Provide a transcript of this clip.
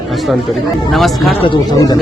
हस्तांतरित. नमस्कार.